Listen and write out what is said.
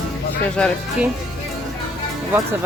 Świeże rybki, owoce.